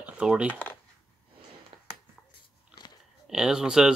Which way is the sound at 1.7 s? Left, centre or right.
Right.